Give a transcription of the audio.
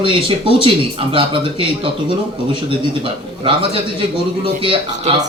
এসে পৌঁছেনি, আমরা আপনাদেরকে এই তথ্যগুলো ভবিষ্যতে দিতে পারবো। ব্রাহ্মা জাতির যে গরুগুলোকে